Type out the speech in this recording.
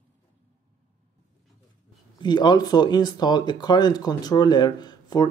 We also install a current controller for